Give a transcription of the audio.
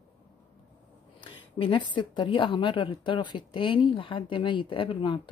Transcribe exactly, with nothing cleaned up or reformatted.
بنفس الطريقة همرر الطرف التاني لحد ما يتقابل مع الطرف.